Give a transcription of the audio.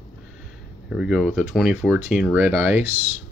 Here we go with a 2014 Red Ice.